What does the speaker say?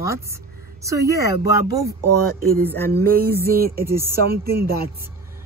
So yeah, but above all, it is amazing. It is something that